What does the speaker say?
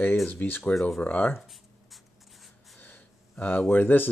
A is V squared over R, where this